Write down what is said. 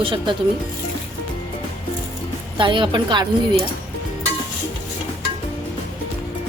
शकता तुम्ही. ताई आपण काढून घेऊया.